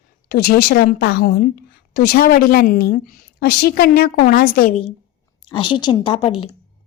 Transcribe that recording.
तुझे श्रम पाहून तुझ्या वडिलांनी अशी कन्या कोणास द्यावी अशी चिंता पडली.